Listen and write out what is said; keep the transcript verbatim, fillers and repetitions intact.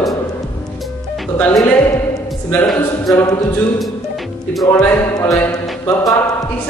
Total nilai sembilan ratus delapan puluh tujuh diperoleh oleh Bapak Ihsan.